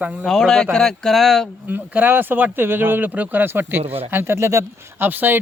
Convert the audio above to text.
आवड आहे, करावं असं वाटते, वेगळे वेगळे प्रयोग करावं वाटते. बरोबर आहे. आणि त्यातल्या त्यात अपसाईड.